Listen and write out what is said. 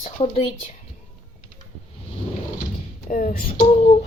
Сходить в школу.